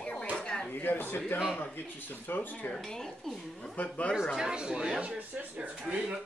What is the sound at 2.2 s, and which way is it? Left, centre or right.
Speech, left.